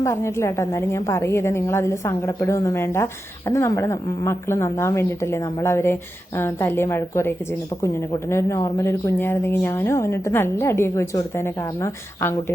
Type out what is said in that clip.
പറഞ്ഞിട്ടില്ല കേട്ടോ. എന്നാലും ഞാൻ പറയുന്നത് നിങ്ങളതിൽ സങ്കടപ്പെടുകയൊന്നും വേണ്ട. അത് നമ്മുടെ മക്കൾ നന്നാവാൻ വേണ്ടിയിട്ടല്ലേ നമ്മളവരെ തല്ലിയും വഴക്കുറയൊക്കെ ചെയ്യുന്നത്. ഇപ്പോൾ കുഞ്ഞിനെക്കുട്ടനെ ഒരു നോർമൽ ഒരു കുഞ്ഞായിരുന്നെങ്കിൽ ഞാനും അവനിട്ട് നല്ല അടിയൊക്കെ വെച്ച് കൊടുത്തേനെ. കാരണം ആൺകുട്ടി.